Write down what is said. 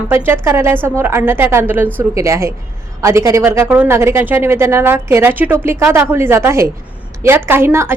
ग्रामपंचायत कार्यालयासमोर अन्नत्याग आंदोलन सुरू केले आहे. अधिकारी वर्गाकडून नागरिकांच्या निवेदनाला केराची टोपली का दाखवली जात आहे? यात काहींना.